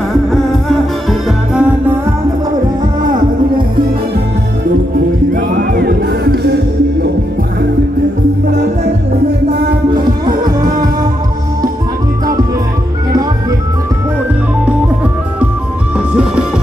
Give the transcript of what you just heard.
ฉันไม่ต้องเลยแกร้องเพลงฉันพูดเลย